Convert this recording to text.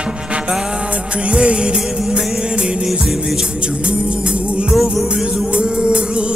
God created man in his image to rule over his world.